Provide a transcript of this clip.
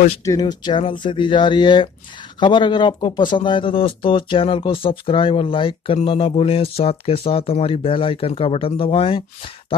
History news channel से दी जा रही है। खबर अगर आपको पसंद आए तो दोस्तों चैनल को सब्सक्राइब और लाइक करना ना भूलें। साथ के साथ हमारी बेल आइकन का बटन दबाएं।